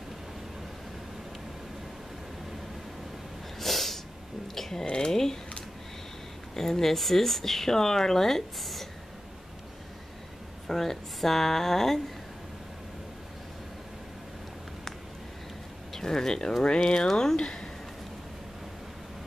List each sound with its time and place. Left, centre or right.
3.5 s snort: centre
4.6 s a sound: centre
4.8 s a sound: left
6.5 s speech: centre
10.7 s speech: centre
15.9 s speech: centre
16.8 s speech: left
17.1 s speech: centre
17.4 s speech: left